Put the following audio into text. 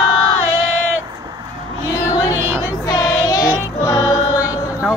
It, you would even say it glows.